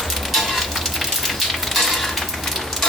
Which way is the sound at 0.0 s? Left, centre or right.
Centre.